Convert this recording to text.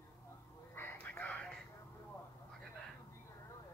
Oh my god. Look at that.